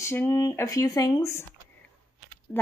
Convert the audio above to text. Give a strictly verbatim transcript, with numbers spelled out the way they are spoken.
A few things.